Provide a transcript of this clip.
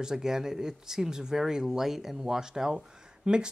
Again, it seems very light and washed out. Mixed.